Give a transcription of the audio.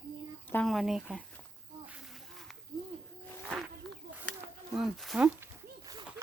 ตั้งไว้นี่ค่ะ ฮะ